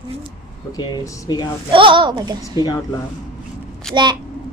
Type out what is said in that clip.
Okay, speak out loud. Oh my God. Speak out loud. และ